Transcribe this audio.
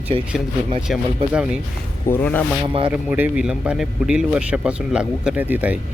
शैक्षणिक धोरणाची अंमलबजावणी कोरोना महामारीमुळे विलंबाने पुढील वर्षापासून लागू करण्यात येत आहे.